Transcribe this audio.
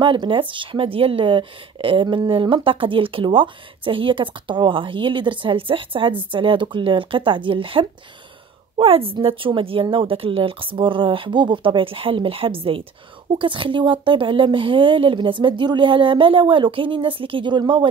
البنات الشحمه ديال من المنطقة ديال الكلوه حتى هي كتقطعوها، هي اللي درتها لتحت، عاد زدت عليها دوك القطع ديال اللحم، وعاد زدنا الثومه ديالنا وداك القزبر حبوب وبطبيعة الحال الملحة بزايد، وكتخليوها طيب على مهله البنات، ما ديروا ليها لا ما لا والو. كاينين الناس اللي كيديروا الماء.